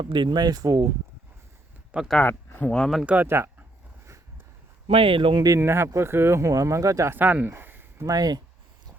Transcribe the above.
ดินไม่ฟู ประกาศหัวมันก็จะ ไม่ลงดินนะครับ ก็คือหัวมันก็จะสั้น ไม่